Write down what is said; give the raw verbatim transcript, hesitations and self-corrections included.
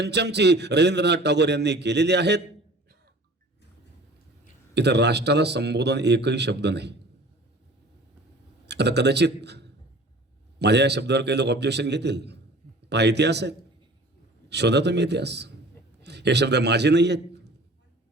पंचमची रवींद्रनाथ टागोर यांनी केलेली आहेत. इथं राष्ट्राला संबोधन एकही शब्द नाही. आता कदाचित माझ्या या शब्दावर काही लोक ऑब्जेक्शन घेतील, पहा इतिहास आहे, शोधा तुम्ही इतिहास, हे शब्द माझे नाही आहेत.